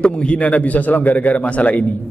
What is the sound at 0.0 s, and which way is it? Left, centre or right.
A man's voice, left.